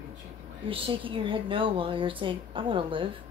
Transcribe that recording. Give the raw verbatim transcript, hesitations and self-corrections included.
You're shaking your head no while you're saying, I want to live.